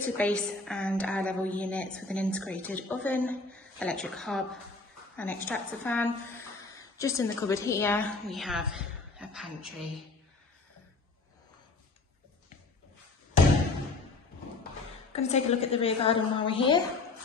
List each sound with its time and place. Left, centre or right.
0.0 s a woman's voice: centre
15.1 s a woman's voice: centre